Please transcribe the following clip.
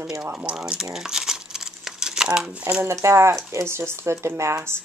Be a lot more on here. And then the back is just the Damask